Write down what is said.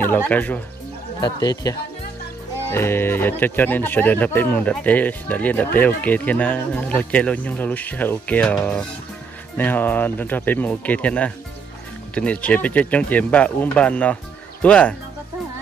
Lo cái rồi ta tế thiệt giờ cho nên sẽ đến đó bên mình đặt tế đặt liên đặt tế ok thế na lo chơi lo nhung lo lúc sau ok à nên họ đến cho bên mình ok thế na tụi này chế bây giờ trong tiền ba ba nó tua.